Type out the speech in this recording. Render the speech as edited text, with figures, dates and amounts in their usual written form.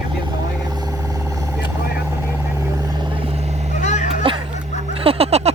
เรียบร้อยครับ เรียบร้อยครับตอนนี้ช่างเหี่ยว